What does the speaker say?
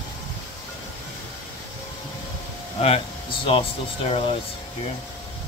Alright, this is all still sterilized here.